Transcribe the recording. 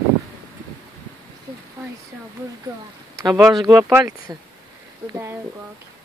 Все пальцы обожгла. Обожгла пальцы? Туда иголки.